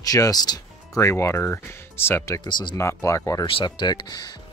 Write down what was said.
Just Graywater septic. This is not blackwater septic.